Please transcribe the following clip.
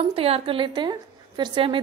हम तैयार कर लेते हैं। फिर से हमें।